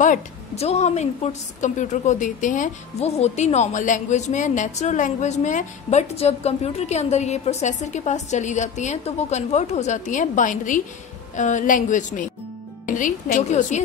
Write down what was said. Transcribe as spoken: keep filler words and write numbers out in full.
But जो हम inputs computer को देते हैं वो होती नॉर्मल लैंग्वेज में है, नेचुरल लैंग्वेज में है, बट जब कंप्यूटर के अंदर ये प्रोसेसर के पास चली जाती हैं तो वो कन्वर्ट हो जाती हैं बाइनरी लैंग्वेज में, बाइनरी जो कि होती है।